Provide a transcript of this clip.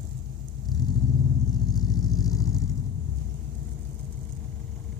(no speech)